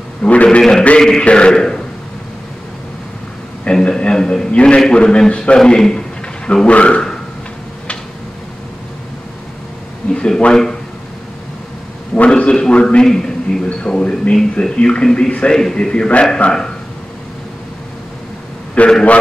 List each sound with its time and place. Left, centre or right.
0.2 s a man's voice: left
0.6 s a man's voice: centre
3.6 s a man's voice: centre
10.1 s a sound: centre
12.2 s a man's voice: left
18.8 s a man's voice: left